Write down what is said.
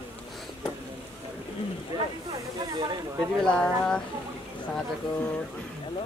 यति बेला साँझको।